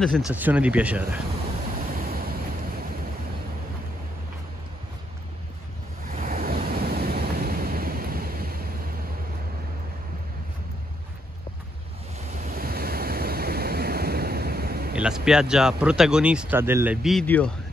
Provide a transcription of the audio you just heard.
Sensazione di piacere. E la spiaggia protagonista del video.